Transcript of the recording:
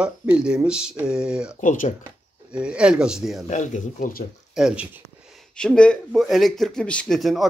Bildiğimiz Kolçak. El gazı diyelim. El gazı kolçak. Elcik. Şimdi bu elektrikli bisikletin